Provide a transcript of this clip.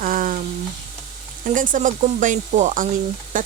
Hanggang sa mag-combine po ang